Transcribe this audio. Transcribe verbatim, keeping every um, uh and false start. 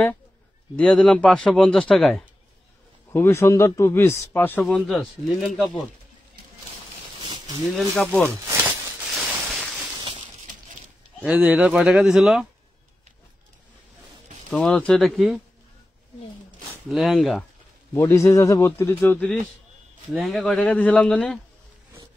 দিয়ে দিলাম পাঁচশো পঞ্চাশ টাকায়। খুবই সুন্দর টু পিস, পাঁচশো পঞ্চাশ, লিলেন কাপড়, লিলেন কাপড়। এই যে এটা কয় টাকা দিছিল তোমার? হচ্ছে এটা কি লেহেঙ্গা, বডি সাইজ আছে বত্রিশ চৌত্রিশ। লেহেঙ্গা কয় টাকা দিছিলাম জানি?